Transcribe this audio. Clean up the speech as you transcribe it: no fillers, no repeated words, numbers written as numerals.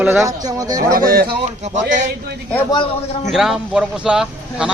বলে দাও। গ্রাম বড়পোশলা, থানা।